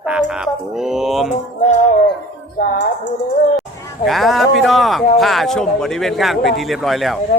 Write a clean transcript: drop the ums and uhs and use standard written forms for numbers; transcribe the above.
นะครับผม ครับพี่น้องพาชมบริเวณงานเป็นที่เรียบร้อยแล้ว